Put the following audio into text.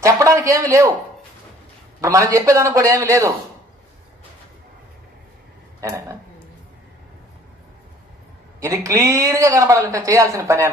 చెప్పడానికి ఏమి లేవు. ఇప్పుడు మనం చెప్పేదానికి కూడా ఏమి లేదు. ఏనైనా ఇది క్లియర్గా కనపడాలంటే చేయాల్సిన పని.